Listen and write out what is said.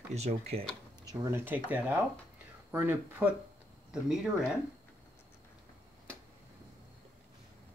is okay. So we're going to take that out. We're going to put the meter in.